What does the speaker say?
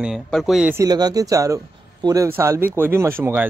नहीं है, पर कोई एसी लगा के चारों पूरे साल भी कोई भी मशरूम उगाया।